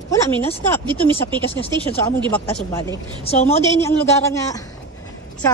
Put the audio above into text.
Wala mi na stop dito mi sa pikas nga station, so among gibaktas og balik. So mao diay ni ang lugar nga sa.